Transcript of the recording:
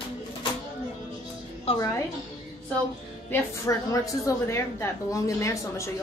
Alright, so we have fragrances over there that belong in there, so I'm gonna show you.